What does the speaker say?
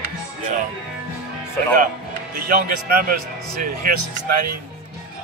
Yeah. So the youngest members here since 19.